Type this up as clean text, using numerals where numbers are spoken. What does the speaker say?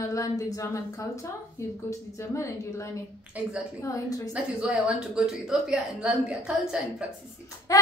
Learn the German culture, you go to the German and you learn it. Exactly. Oh, interesting. That is why I want to go to Ethiopia and learn their culture and practice it.